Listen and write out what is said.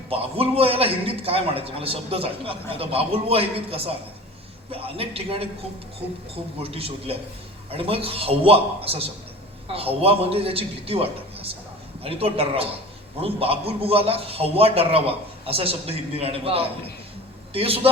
बागुलबुवा याला हिंदीत काय म्हणायचं, मला शब्दच आठवत नाही. आता बागुलबुवा हिंदीत कसा आणायचा? मी अनेक ठिकाणी खूप खूप खूप गोष्टी शोधल्या आणि मग हव्वा असा शब्द, हव्वा म्हणजे ज्याची भीती वाटावी असं, आणि तो डर्रावा, म्हणून बागुलबुवाला हव्वा डर्रावा असा शब्द हिंदी गाण्यामध्ये आले. ते सुद्धा.